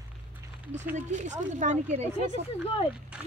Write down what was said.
यसको चाहिँ के, यसको चाहिँ बानी के रहेछ? Okay, this is good.